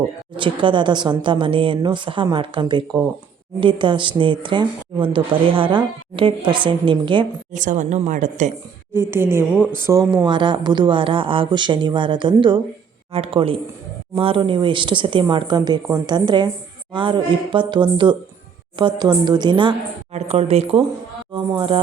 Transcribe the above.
ಚಿಕ್ಕದಾದ ಸ್ವಂತ ಮನೆಯನ್ನು ಸಹ ಮಾಡ್ಕೊಬೇಕು. ಖಂಡಿತ ಸ್ನೇಹಿತರೆ, ಈ ಒಂದು ಪರಿಹಾರ 100% ನಿಮಗೆ ಕೆಲಸವನ್ನು ಮಾಡುತ್ತೆ. ಈ ರೀತಿ ನೀವು ಸೋಮವಾರ, ಬುಧವಾರ ಹಾಗೂ ಶನಿವಾರದಂದು ಮಾಡ್ಕೊಳ್ಳಿ. ಸುಮಾರು ನೀವು ಎಷ್ಟು ಸತಿ ಮಾಡ್ಕೊಬೇಕು ಅಂತಂದರೆ ಸುಮಾರು 21 ದಿನ ಮಾಡ್ಕೊಳ್ಬೇಕು. ಸೋಮವಾರ.